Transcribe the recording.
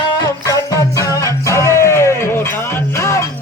தன்னண்ணா. ஓ நான்.